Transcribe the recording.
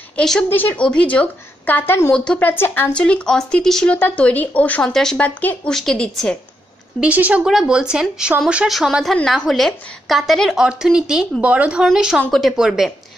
এসব দেশের অভিযোগ, কাতার মধ্যপ্রাচ্যে আঞ্চলিক অস্থিতিশীলতা তৈরি ও সন্ত্রাসবাদকে উস্কে দিচ্ছে। বিশেষজ্ঞরা বলছেন, সমস্যার সমাধান না হলে কাতারের অর্থনীতি বড় ধরনের সংকটে পড়বে।